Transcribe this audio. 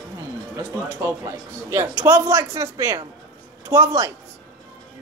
Let's do 12 likes. Yeah, 12 likes in a spam. 12 likes.